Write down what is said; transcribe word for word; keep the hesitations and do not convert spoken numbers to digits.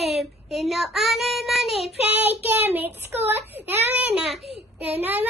And no other money play game at school. Na na na na.